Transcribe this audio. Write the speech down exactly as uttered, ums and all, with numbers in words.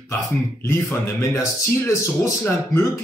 Waffen liefern. Denn wenn das Ziel ist, Russland möglichst